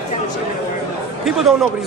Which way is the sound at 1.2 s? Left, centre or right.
Centre.